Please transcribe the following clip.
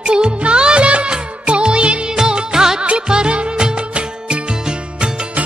പൂക്കാലം പോയെന്നോ കാറ്റു പറഞ്ഞു.